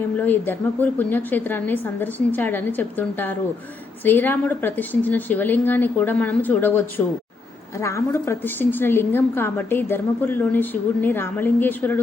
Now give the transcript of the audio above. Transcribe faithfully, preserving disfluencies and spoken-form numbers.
ఈ ధర్మపురి పుణ్యక్షేత్రాన్ని సందర్శించాడని చెప్తుంటారు. శ్రీరాముడు ప్రతిష్ఠించిన శివలింగాన్ని కూడా మనము చూడవచ్చు. రాముడు ప్రతిష్ఠించిన లింగం కాబట్టి ధర్మపురిలోని శివుడిని రామలింగేశ్వరుడు.